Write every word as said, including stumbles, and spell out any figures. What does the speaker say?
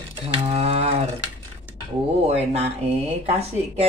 Segar. Oh, enak eh. Kasih.